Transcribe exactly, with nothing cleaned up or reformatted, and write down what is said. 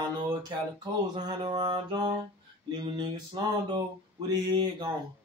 I know a calico's a hundred round drum. Leave a nigga slumped over with his head gone.